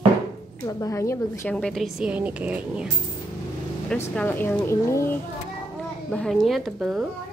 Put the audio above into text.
Kalau bahannya bagus yang Patricia ini kayaknya. Terus kalau yang ini bahannya tebel.